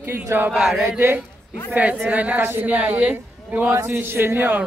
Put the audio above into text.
Kí ìjọba rẹ dé, ìfẹ́ tìrẹ ní ká ṣe ní ayé bí wọ́n ti ń ṣe ní ọ̀run.